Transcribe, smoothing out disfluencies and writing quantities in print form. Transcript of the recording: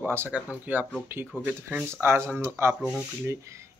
आशा करता हूँ कि आप लोग ठीक होंगे। तो फ्रेंड्स, आज हम आप लोगों के लिए